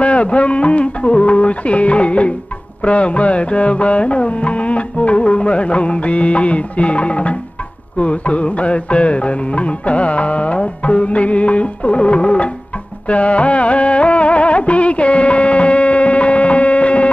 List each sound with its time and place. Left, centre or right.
0.0 s music: left